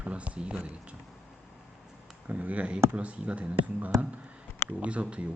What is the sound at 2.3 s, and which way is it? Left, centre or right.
Speech, right.